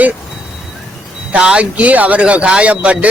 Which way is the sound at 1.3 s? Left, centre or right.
Centre.